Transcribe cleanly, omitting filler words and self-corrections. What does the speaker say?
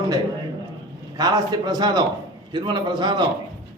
ఉంది. కాళహస్తి ప్రసాదం, తిరుమల ప్రసాదం.